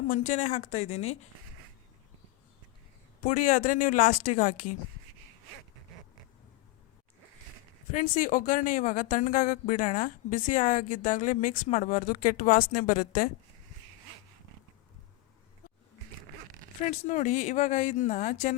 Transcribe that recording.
ಮುಂಚೆನೇ ಹಾಕ್ತಾಯಿದ್ದೀನಿ. ಪುಡಿ ಆದರೆ ನೀವು ಲಾಸ್ಟಿಗೆ ಹಾಕಿ. ಫ್ರೆಂಡ್ಸ್, ಈ ಒಗ್ಗರಣೆ ಇವಾಗ ತಣ್ಣಗಾಗಕ್ಕೆ ಬಿಡೋಣ. ಬಿಸಿ ಆಗಿದ್ದಾಗಲೇ ಮಿಕ್ಸ್ ಮಾಡಬಾರ್ದು, ಕೆಟ್ಟ ವಾಸನೆ ಬರುತ್ತೆ. ಫ್ರೆಂಡ್ಸ್ ನೋಡಿ, ಇವಾಗ ಇದನ್ನ ಚೆನ್ನಾಗಿ.